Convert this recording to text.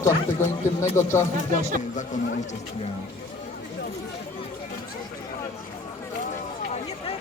Podczas tego intymnego czasu z Zakonu Ojców Pijanów.